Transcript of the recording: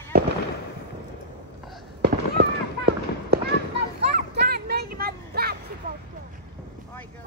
All right, girl.